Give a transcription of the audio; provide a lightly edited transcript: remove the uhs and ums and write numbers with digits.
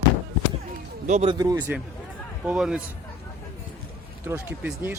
Добре, друзі, повернусь трошки пізніше.